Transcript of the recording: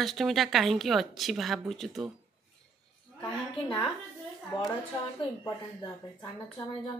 ଜନ୍ମାଷ୍ଟମୀଟା କାହିଁକି ଅଛି ଭାବୁଛୁ ତୁ? କାହିଁକି ନା ବଡ଼ ଛୁଆମାନଙ୍କୁ ଇମ୍ପୋର୍ଟାନ୍ସ ଦେବା ପାଇଁ, ସାନ ଛୁଆମାନେ।